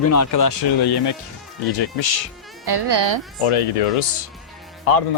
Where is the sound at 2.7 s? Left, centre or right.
Right.